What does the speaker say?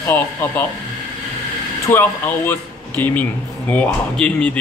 Of about 12 hours gaming. Wow, gave me